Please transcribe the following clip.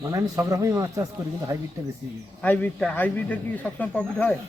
মানে আমি সব রকমই মাছ চাষ করি, কিন্তু হাইব্রিডটা বেশি। হাইব্রিডটা কি সবসময় প্রফিট হয়?